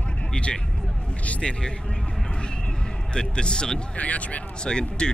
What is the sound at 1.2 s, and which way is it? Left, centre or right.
Speech, left.